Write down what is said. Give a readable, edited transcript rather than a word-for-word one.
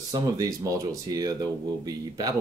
Some of these modules here, there will be battle